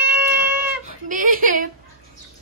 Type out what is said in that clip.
Beep.